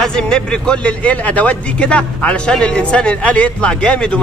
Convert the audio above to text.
لازم نبري كل الأدوات دي كده علشان الإنسان الآلي يطلع جامد.